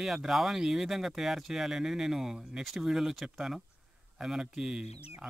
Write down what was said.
ఆ ద్రావణం ఏ విధంగా తయారు చేయాలి అనేది నేను నెక్స్ట్ వీడియోలో చెప్తాను. అది మనకి.